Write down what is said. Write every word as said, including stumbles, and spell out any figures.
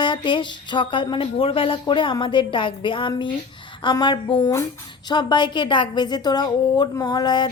সকাল মানে ভোরবেলা করে আমাদের ডাকবে, আমি, আমার বোন, সবাইকে ডাকবে যে তোরা ওঠ, মহালয়া।